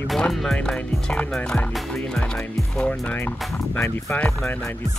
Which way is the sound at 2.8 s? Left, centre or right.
Centre.